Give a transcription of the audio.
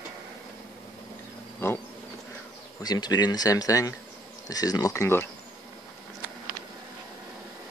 Oh, we seem to be doing the same thing. This isn't looking good.